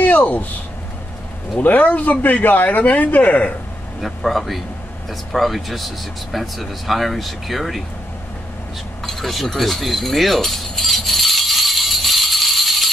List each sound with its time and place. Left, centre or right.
0.0 s a sound: left
1.6 s speech: left
4.0 s speech: centre
9.0 s keys jangling: centre